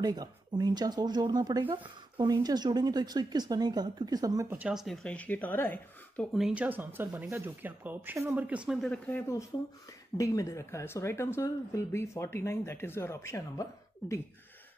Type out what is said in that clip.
पड़ेगा, 49 और जोड़ना पड़ेगा। 49 जोड़ेंगे तो 121 बनेगा, क्योंकि सब में 50 डिफरेंशिएट आ रहा है, तो 49 आंसर बनेगा, जो कि आपका ऑप्शन नंबर किस में दे रखा है दोस्तों, डी में दे रखा है। So right answer will be 49, that is your option number D.